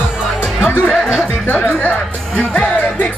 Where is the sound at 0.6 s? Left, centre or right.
Left.